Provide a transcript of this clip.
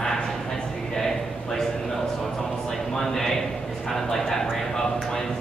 Max intensity day placed in the middle. So it's almost like Monday is kind of like that ramp up. Wednesday.